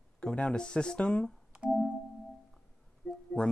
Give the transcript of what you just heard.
Go down to System,